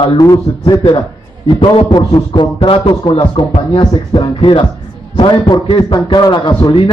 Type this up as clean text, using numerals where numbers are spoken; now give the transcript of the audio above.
La luz, etcétera. Y todo por sus contratos con las compañías extranjeras. ¿Saben por qué es tan cara la gasolina?